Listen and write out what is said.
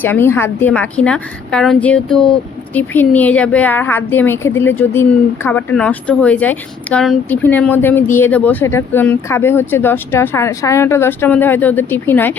আমি হাত দিয়ে মাখি না, কারণ যেহেতু টিফিন নিয়ে যাবে আর হাত দিয়ে মেখে দিলে যদি খাবারটা নষ্ট হয়ে যায়, কারণ টিফিনের মধ্যে আমি দিয়ে দেবো, সেটা খাবে হচ্ছে 10টা, 9:30 10টার মধ্যে হয়তো ওদের টিফিন হয়।